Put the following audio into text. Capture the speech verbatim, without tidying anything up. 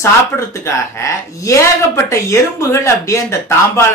சாப்பிடுறதுக்காக ஏகப்பட்ட எறும்புகள் அப்படியே அந்த தாம்பாள.